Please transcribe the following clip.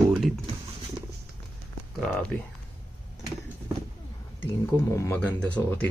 Solid. Grabe. Tingin ko maganda suotin.